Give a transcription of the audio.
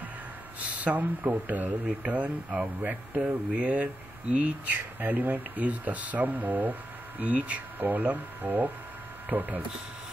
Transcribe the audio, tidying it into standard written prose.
SumTotal return a vector where each element is the sum of each column of totals.